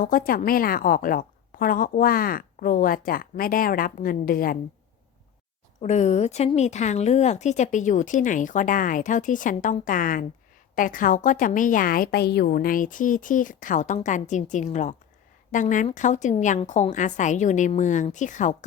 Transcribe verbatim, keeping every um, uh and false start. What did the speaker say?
ก็จะไม่ลาออกหรอก เพราะว่ากลัวจะไม่ได้รับเงินเดือน หรือฉันมีทางเลือกที่จะไปอยู่ที่ไหนก็ได้เท่าที่ฉันต้องการ แต่เขาก็จะไม่ย้ายไปอยู่ในที่ที่เขาต้องการจริงๆหรอก ดังนั้นเขาจึงยังคงอาศัยอยู่ในเมืองที่เขา